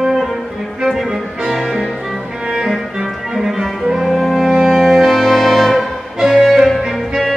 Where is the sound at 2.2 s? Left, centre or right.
Centre.